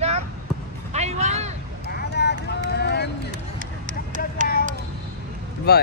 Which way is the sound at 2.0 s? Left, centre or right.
Left.